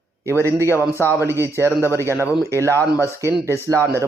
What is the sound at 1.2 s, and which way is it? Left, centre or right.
Speech, right.